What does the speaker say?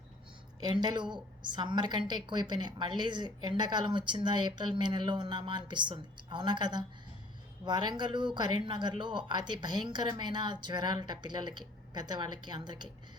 ఎండలు సమ్మర్ కంటే ఎక్కువైపోయినాయి. మళ్ళీ ఎండాకాలం వచ్చిందా, ఏప్రిల్ మే నెలలో ఉన్నామా అనిపిస్తుంది, అవునా కదా? వరంగల్, కరీంనగర్లో అతి భయంకరమైన జ్వరాలట పిల్లలకి, పెద్దవాళ్ళకి, అందరికీ.